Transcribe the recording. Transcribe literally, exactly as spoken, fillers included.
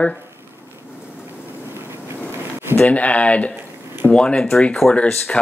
Then add one and three quarters cup.